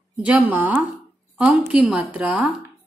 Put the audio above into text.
जमा अंक की मात्रा।